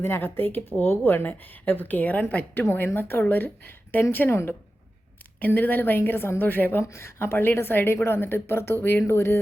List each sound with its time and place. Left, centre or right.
0.0 s speech: left
2.7 s speech: left
4.3 s speech: left
5.4 s speech: left
6.8 s speech: left